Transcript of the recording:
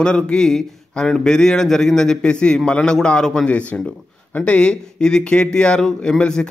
ఓనర్కి ఆయన బెదిరియడం జరిగిందని చెప్పేసి మల్లన్న కూడా ఆరోపణ చేసిండు. అంటే ఇది కేటీఆర్ ఎమ్మెల్సీ.